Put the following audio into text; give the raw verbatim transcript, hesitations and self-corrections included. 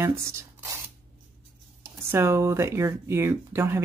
So that you're, you don't have